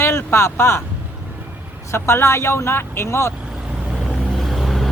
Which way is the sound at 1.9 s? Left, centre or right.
Left.